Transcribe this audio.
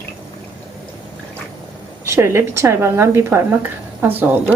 Şöyle bir çay bardağından bir parmak az oldu.